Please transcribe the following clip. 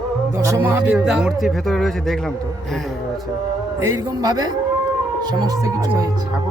দশমহাবিদ্যা মূর্তি ভেতরে রয়েছে, দেখলাম তো ভেতরে রয়েছে। এইরকমভাবে সমস্ত কিছু হয়েছে। ঠাকুর।